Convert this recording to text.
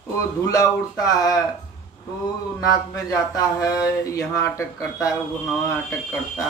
वो धूला उड़ता है तो नाक में जाता है, यहाँ अटक करता है, वहाँ अटक करता।